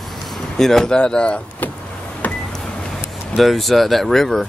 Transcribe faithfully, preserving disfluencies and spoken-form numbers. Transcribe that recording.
You know, that, uh, those, uh, that river.